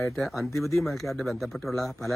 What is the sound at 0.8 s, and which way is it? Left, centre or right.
Speech, centre.